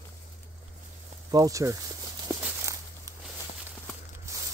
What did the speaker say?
Vulture.